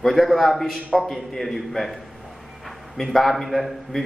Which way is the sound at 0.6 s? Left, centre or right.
Centre.